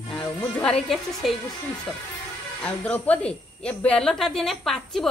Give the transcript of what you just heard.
ଆଉ ମୁଁ ଧରିକି ଆସିଛି ସେଇ ଜିନିଷ। ଆଉ ଦ୍ରୌପଦୀ, ଏ ବେଲଟା ଦିନେ ପାଚିବ।